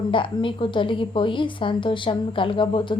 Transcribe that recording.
మీకు తొలగిపోయి సంతోషం కలగబోతుంది.